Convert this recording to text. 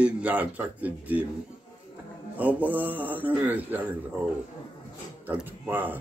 Itna tawh kidim. A bang siangtho ka thupha.